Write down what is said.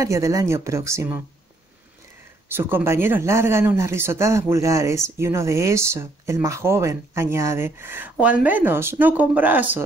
Del año próximo. Sus compañeros largan unas risotadas vulgares y uno de ellos, el más joven, añade: o al menos no con brazos.